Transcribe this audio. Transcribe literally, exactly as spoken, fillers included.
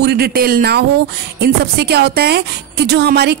पूरी डिटेल ना हो। इन सब से क्या होता है कि जो हमारी।